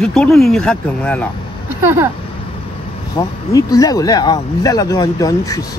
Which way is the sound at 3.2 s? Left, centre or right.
Centre.